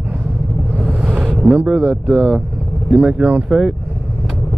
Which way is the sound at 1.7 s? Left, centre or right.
Centre.